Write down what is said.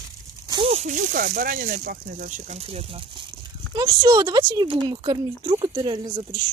Фу, фунюка, бараниной пахнет вообще конкретно. Ну все, давайте не будем их кормить. Вдруг это реально запрещено.